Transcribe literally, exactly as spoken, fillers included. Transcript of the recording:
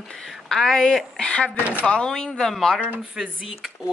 I have been following the Modern Physique.